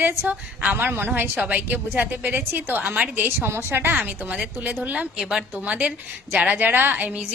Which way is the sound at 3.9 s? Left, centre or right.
Right.